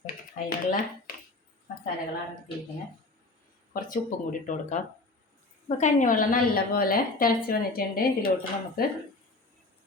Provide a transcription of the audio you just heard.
അതിനുള്ള മസാലകളാണ് എടുത്തിരിക്കുന്നത്. കുറച്ച് ഉപ്പും കൂടി ഇട്ട് കൊടുക്കാം. അപ്പോൾ കഞ്ഞിവെള്ളം നല്ലപോലെ തിളച്ച് വന്നിട്ടുണ്ട്. ഇതിലോട്ട് നമുക്ക്